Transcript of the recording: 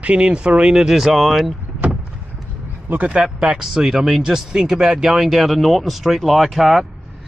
Pininfarina design. Look at that back seat. I mean, just think about going down to Norton Street, Leichhardt.